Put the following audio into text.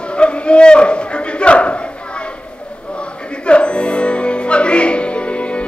Мой капитан! Капитан, смотри!